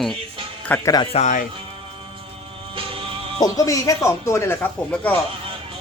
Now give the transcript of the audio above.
ขัดกระดาษทราย ผมก็มีแค่2ตัวเนี่ยแหละครับผมแล้วก็